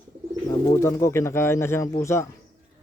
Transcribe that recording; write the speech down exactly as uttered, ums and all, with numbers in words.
Naabutan ko, kinakain na siya ng pusa.